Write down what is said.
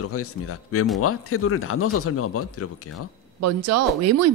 하겠습니다. 외모와 태도를 나눠서 설명 한번 드려볼게요. 먼저 외모입니다.